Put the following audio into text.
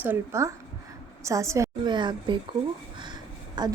ಸ್ವಲ್ಪ ಸಾಸಿವೆ ಹಾಕಬೇಕು. ಅದು.